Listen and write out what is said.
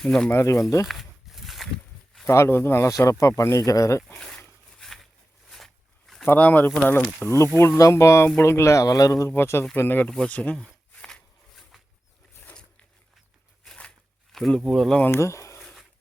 இந்த மாதிரி வந்து காடு வந்து நல்லா சிறப்பாக பண்ணிக்கிறாரு. பராமரிப்பு நல்லா. இந்த புல்லு பூ தான் புடுங்கலை, அதெல்லாம் இருந்துட்டு போச்சு. அது இப்போ என்ன கெட்டு போச்சு. புல்லு பூவெல்லாம் வந்து.